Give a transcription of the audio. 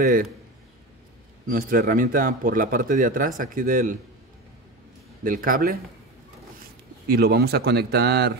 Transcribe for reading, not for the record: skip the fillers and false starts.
Nuestra herramienta por la parte de atrás aquí del cable y lo vamos a conectar.